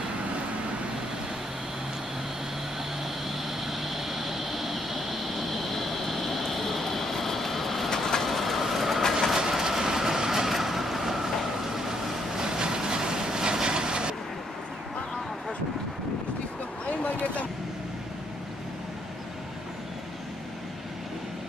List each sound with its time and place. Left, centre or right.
3.4 s vehicle: centre
9.3 s vehicle: centre
17.0 s a sound: left